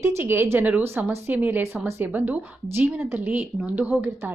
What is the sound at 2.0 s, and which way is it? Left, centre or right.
Speech, right.